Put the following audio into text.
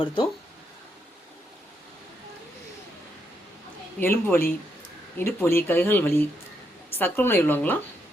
எலும்பு வலி, இடுப்பு வலி, கைகள் வலி, சர்க்கரை நோய் உள்ளவங்களாம்.